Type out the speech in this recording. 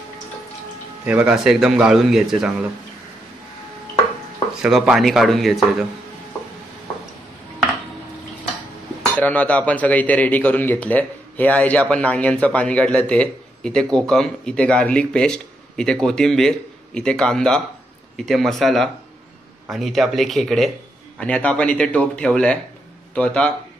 हे बघा, असं एकदम गाळून घ्यायचं चांगलं, सगळं पाणी काढून घ्यायचं याचं. मित्रांनो, आता आपण सगळं इथे रेडी करून घेतलंय. हे आहे जे आपण नांग्यांचं पाणी काढलं ते, इथे कोकम, इथे गार्लिक पेस्ट, इथे कोथिंबीर, इथे कांदा, इथे मसाला आणि इथे आपले खेकडे. आणि आता आपण इथे टोप ठेवलाय, तो आता.